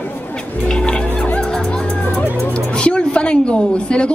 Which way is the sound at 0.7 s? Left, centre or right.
Left.